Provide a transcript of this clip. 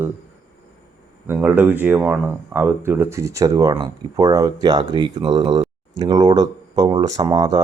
നിങ്ങളുടെ വിജയമാണ്, ആ വ്യക്തിയുടെ തിരിച്ചറിവാണ് ഇപ്പോൾ ആ വ്യക്തി ആഗ്രഹിക്കുന്നത്. നിങ്ങളോടൊപ്പമുള്ള സമാധാനം.